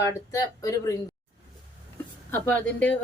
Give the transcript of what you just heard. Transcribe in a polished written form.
അടുത്ത ഒരു പ്രിന്റ്. അപ്പോൾ അതിന്റെ.